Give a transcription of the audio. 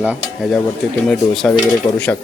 ह्याच्यावरती तुम्ही डोसा वगैरे करू शकता.